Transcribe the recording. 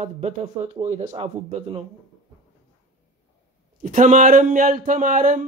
በተፈጥሮ የተጻፉበት ነው። የተማረም ያልተማረም።